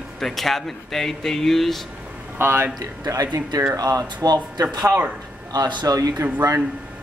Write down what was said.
The cabinet they use, I think they're 12, they're powered, so you can run.